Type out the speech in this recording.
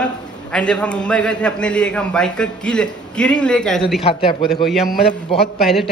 And जब हम मुंबई गए थे अपने लिए एक हम बाइक का कीरिंग लेके आए थे, दिखाते हैं आपको। देखो ये हम मतलब बहुत पहले।